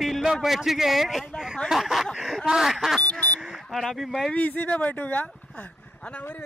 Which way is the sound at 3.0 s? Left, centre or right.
Left.